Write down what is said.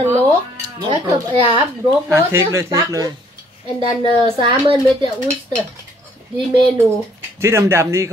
Look, ja, rookworst อ่ะ take เลย take เลย En dan samen met de oester. Die menu. ที่ดำๆนี่。